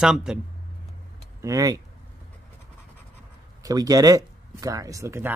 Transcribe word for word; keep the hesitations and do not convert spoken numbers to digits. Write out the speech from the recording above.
Something. All right. Can we get it? Guys, look at that.